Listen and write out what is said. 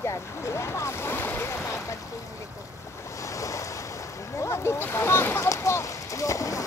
Yan. Binababad ko yung likod. Oh, dito ko makaupo. Ayoko na.